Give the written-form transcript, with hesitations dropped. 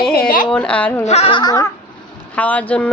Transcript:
মেহেরুন আর হলো ওমর খাওয়ার জন্য।